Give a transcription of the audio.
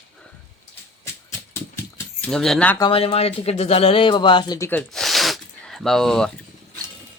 नाकामध्ये माझ्या तिकीट झालं रे बाबा, असलं तिकीट बाबा बाबा.